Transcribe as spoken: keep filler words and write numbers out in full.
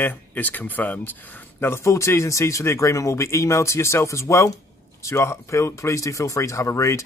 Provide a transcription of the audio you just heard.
Is confirmed. Now, the full T's and C's for the agreement will be emailed to yourself as well, so you are, please do feel free to have a read.